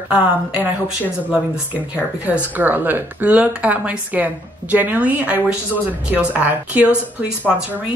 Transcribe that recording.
And I hope she ends up loving the skincare because girl, look at my skin. Genuinely, I wish this was a Kiehl's ad. Kiehl's, please sponsor me.